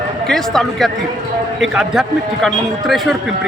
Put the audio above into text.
केज तालुक्यातील एक आध्यात्मिक ठिकाण म्हणून उत्तरेश्वर पिंपरी.